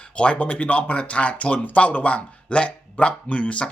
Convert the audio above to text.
ขอให้พ่อแม่พี่น้องประชาชนเฝ้าระวังและรับมือสถ